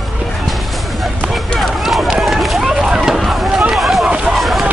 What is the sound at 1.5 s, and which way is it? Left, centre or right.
Run, centre.